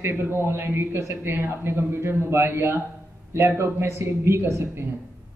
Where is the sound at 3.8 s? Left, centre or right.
Right.